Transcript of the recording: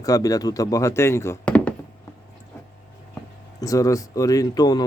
Кабеля тут багатенько. Зараз орієнтовно.